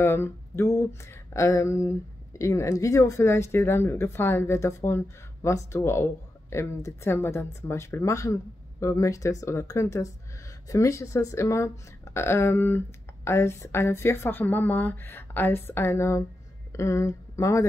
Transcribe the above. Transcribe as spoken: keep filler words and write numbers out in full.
Ähm, du ähm, irgendein Video vielleicht dir dann gefallen wird davon, was du auch im Dezember dann zum Beispiel machen äh, möchtest oder könntest. Für mich ist es immer ähm, als eine vierfache Mama, als eine ähm, Mama,